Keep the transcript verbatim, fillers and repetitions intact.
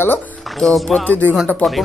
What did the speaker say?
গেল। তো প্রতি দুই ঘন্টা পর পর।